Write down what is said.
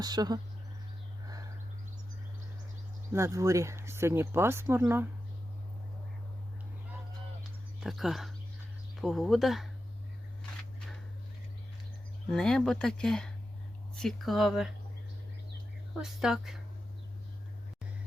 Нашого. На дворі сьогодні пасмурно. Така погода. Небо таке цікаве. Ось так.